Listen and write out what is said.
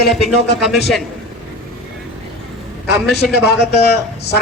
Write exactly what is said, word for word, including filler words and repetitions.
പിന്നോക്ക കമ്മീഷൻ കമ്മീഷന്റെ ഭാഗത്ത്.